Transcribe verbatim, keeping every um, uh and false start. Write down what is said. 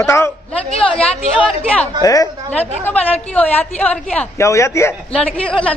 बताओ। लड़की हो जाती है और क्या? है? लड़की को लड़की हो जाती है और क्या? क्या हो जाती है? लड़की को।